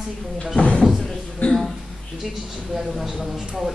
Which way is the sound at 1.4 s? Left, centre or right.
Left.